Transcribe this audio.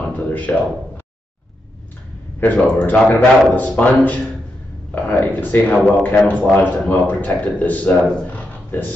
Onto their shell. Here's what we were talking about with a sponge. All right, you can see how well camouflaged and well protected this